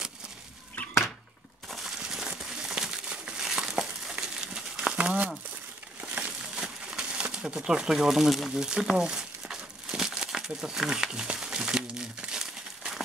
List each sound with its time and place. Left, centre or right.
1.7 s crumpling: centre
4.9 s a sound: right
7.3 s speech: centre